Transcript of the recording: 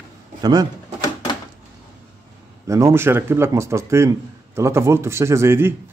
تمام، لأن هو مش هيركب لك مسطرتين 3 فولت في شاشة زي دي.